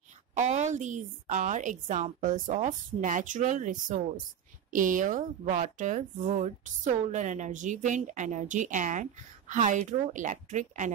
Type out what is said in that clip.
All these are examples of natural resource. Air, water, wood, solar energy, wind energy and hydroelectric energy.